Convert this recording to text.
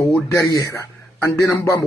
Wo derrière ande nan bama.